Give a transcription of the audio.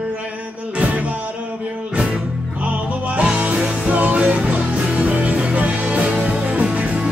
And live out of your liver. All the while it slowly puts you in the grave.